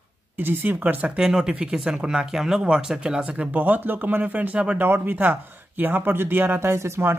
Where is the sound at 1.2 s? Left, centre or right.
Centre.